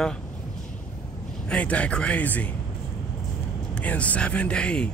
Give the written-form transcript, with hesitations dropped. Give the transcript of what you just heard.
Ain't that crazy? In 7 days.